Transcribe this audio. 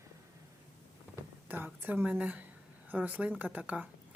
Так, це в мене рослинка така.